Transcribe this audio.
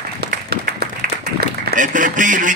Eccolo qui, Luigi.